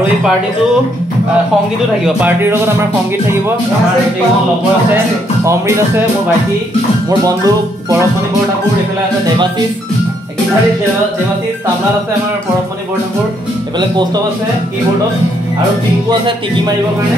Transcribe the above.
এই পাৰ্টিটো সংগীতো থাকিব, পাৰ্টিৰ লগত আমাৰ সংগীত থাকিব। আমাৰ গোটেইকেইজন লগৰ আছে, অমৃত আছে, মোৰ ভাইটি, মোৰ বন্ধু পৰশমণি বৰঠাকুৰ, এইফালে আছে দেৱাশিষ, গিটাৰিষ্ট দেৱাশিষ, তাবলাত আছে আমাৰ পৰশমণি বৰঠাকুৰ, এইফালে কৌস্তভ আছে কীবৰ্ডত, আৰু পিংকু আছে টিকি মাৰিবৰ কাৰণে।